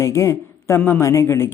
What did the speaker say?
ತಮ್ಮ ಮನೆಗಳಿಗೆ.